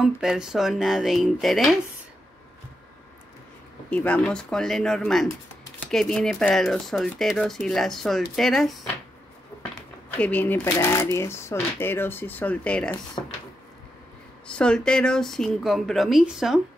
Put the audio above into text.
Persona de interés. Y vamos con Lenormand, que viene para los solteros y las solteras, que viene para Aries, solteros y solteras. Solteros sin compromiso.